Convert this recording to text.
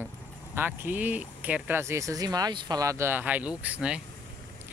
Aqui quero trazer essas imagens, falar da Hilux, né?